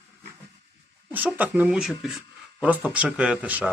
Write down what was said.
Ну, щоб так не мучитись, просто пшикаєте ще.